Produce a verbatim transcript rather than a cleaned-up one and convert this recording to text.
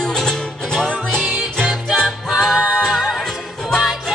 The more we drift apart, why can't